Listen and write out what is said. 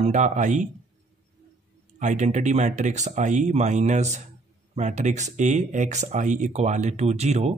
Lambda I identity matrix I minus matrix A x I equal to 0.